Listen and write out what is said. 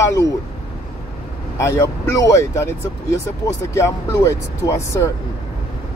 Balloon and you blow it, and you're supposed to can blow it to a certain